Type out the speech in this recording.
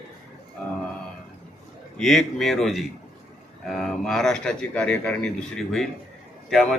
1 मे रोजी महाराष्ट्राची कार्यकारिणी दुसरी होईल. त्यामध्ये.